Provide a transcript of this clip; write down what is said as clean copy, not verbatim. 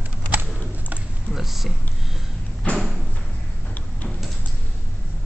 Let's see.